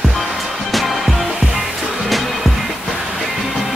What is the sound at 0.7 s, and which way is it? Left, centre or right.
Music, centre.